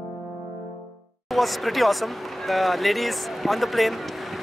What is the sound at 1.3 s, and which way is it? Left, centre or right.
Speech, centre.